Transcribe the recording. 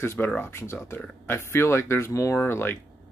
There's better options out there. I feel like there's more like